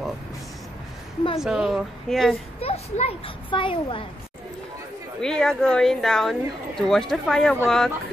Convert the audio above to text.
Mummy, So yeah. It's just like fireworks. We are going down to watch the firework.